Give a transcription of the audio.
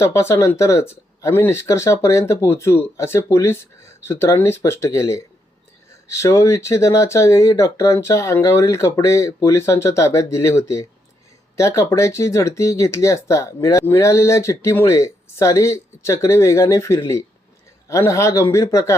तपासानंतरच आम्ही निष्कर्षापर्यंत पोहोचू, असे पोलीस सूत्रांनी स्पष्ट केले. शवविच्छेदनाच्या वेळी डॉक्टरांच्या अंगावरील कपडे पोलिसांच्या ताब्यात दिले होते. त्या कपड्याची झडती घेतली असता मिळालेल्या चिठ्ठीमुळे सारी चक्रे वेगाने फिरली आणि हा गंभीर प्रकार.